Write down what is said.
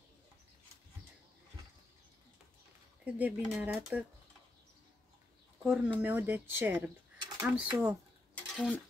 Cât de bine arată cornul meu de cerb. Am să o pun.